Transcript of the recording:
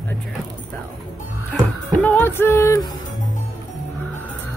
A journal about. Emma Watson!